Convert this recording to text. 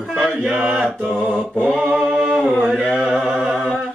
Хая тополя.